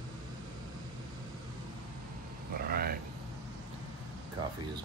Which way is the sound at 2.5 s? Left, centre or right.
Right.